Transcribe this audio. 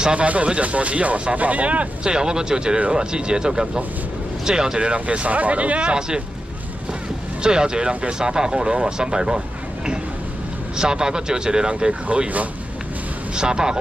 300个欲食沙士啊，300块。最后我阁招一个落啊，试一个做减装。最后一个人加300落，沙蟹。最后一个人加300块落啊，300块。300个招一个人加可以吗？300块。